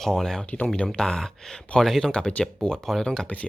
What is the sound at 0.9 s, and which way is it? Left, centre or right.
Speech, centre.